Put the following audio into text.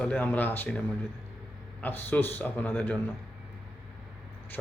আমরা আসি না মসজিদে। আফসোস আপনাদের জন্য।